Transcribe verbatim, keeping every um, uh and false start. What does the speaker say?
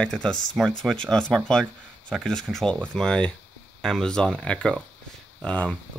Connect it to a smart switch, uh, smart plug, so I could just control it with my Amazon Echo. Um,